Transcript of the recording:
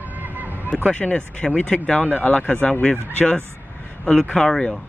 The question is, can we take down the Alakazam with just a Lucario?